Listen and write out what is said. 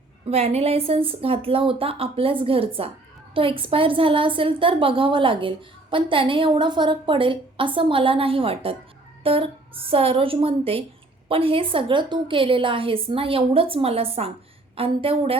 Vanilla essence घातला होता आपल्याच घरचा, तो एक्सपायर झाला असेल तर बघावं लागेल, पण त्याने एवढा फरक पडेल असं मला नाही वाटत. तर सरोज म्हणते, पण हे सगळं तू केलेलं आहेस ना, एवढंच मला सांग. आणि तेवढ्यात.